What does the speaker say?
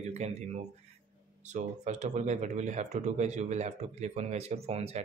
You can remove. So first of all guys, what will you have to do guys, you will have to click on guys your phone